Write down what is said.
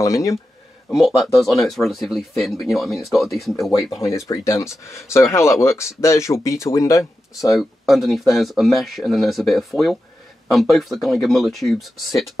Aluminium. And what that does, I know it's relatively thin, but you know what I mean, it's got a decent bit of weight behind it, it's pretty dense. So how that works, there's your beta window. So underneath there's a mesh and then there's a bit of foil. And both the Geiger-Muller tubes sit